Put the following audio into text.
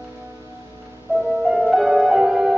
(no speech)